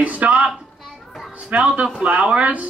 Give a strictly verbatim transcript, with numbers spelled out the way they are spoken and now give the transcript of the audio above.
Stopped, smelled the flowers.